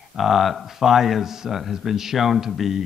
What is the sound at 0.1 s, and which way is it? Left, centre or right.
Speech, centre.